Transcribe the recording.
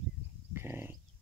Okay.